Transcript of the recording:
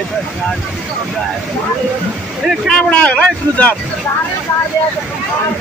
ए कहाँबाट आयो होला यत्रो जार?